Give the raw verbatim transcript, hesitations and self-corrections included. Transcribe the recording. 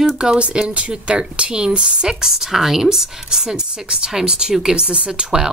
Goes into thirteen six times, since six times two gives us a twelve.